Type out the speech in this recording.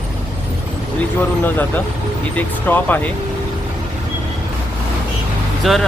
ब्रिजवरून न जाता इथे एक स्टॉप आहे. जर